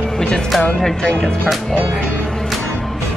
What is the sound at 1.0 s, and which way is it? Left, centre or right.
Speech, left.